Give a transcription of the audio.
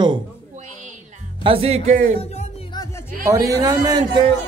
Así que originalmente.